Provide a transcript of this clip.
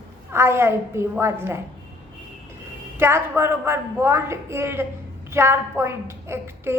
IIP वाढला आहे. त्याचबरोबर बॉन्ड यील्ड 4.31.